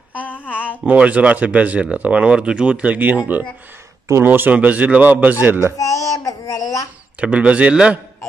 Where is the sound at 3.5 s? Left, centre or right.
Right.